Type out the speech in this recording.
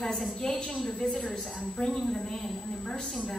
Engaging the visitors and bringing them in and immersing them.